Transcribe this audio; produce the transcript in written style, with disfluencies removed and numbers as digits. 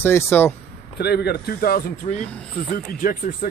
Say so. Today we got a 2003 Suzuki Gixxer